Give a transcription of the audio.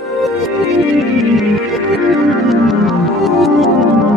(no speech)